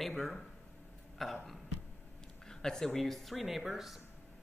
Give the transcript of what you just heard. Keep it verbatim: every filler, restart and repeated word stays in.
Neighbor, um, let's say we use three neighbors.